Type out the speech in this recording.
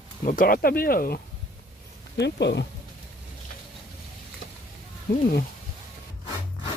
Magkakatabi oh. Ayan pa oh. Ayan oh.